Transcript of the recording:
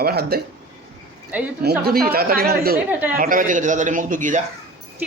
আবার হাত দেয়। এই যে তুমি মুখ ধুবি তাড়াতাড়ি, মুখ ধো। 9টা বেজে গেছে, তাড়াতাড়ি মুখ ধুগিয়ে যা।